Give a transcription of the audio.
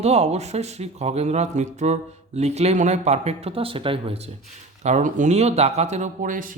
অবশ্যই শ্রী খগেন্দ্রনাথ মিত্র লিখলেই মনে হয় পারফেক্ট হতো, সেটাই হয়েছে। কারণ উনিও ডাকাতের ওপরে,